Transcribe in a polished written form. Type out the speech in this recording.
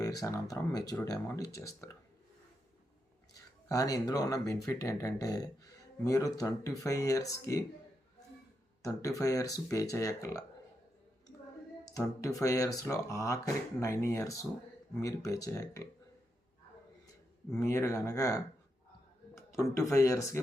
Years అనంతరం maturity amount ఇచ్చేస్తారు. కానీ ఇందులో ఉన్న బెనిఫిట్ ఏంటంటే, మీరు 25 ఇయర్స్కి 25 ఇయర్స్ పే చేయక్కర్లా. 25 ఇయర్స్లో ఆఖరి 9 ఇయర్స్ మీరు పే చేయక్కర్లా. మీరు కనుక 25 ఇయర్స్కి.